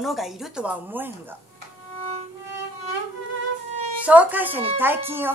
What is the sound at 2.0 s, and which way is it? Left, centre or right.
Violin, right.